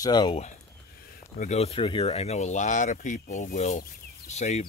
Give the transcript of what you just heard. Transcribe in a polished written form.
So I'm going to go through here. I know a lot of people will save